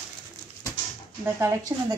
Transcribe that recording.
இந்த கலெக்ஷன் இந்த.